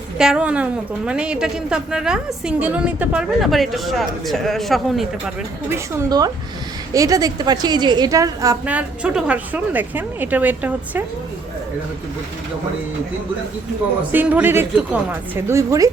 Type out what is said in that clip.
13 আনার মতন। মানে এটা কিন্তু আপনারা সিঙ্গেলও নিতে পারবেন, আবার এটা সহ নিতে পারবেন। খুবই সুন্দর। এটা দেখতে পাচ্ছি, এই যে এটার আপনার ছোট ভার্সন দেখেন, এটা ওয়েটটা হচ্ছে এটা হচ্ছে 32 গ্রাম, মানে 3 ভরির একটু কম আছে। 3 ভরির একটু কম আছে, 2 ভরি।